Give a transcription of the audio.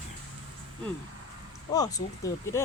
โอ้ สูงเติบอยู่เด้อ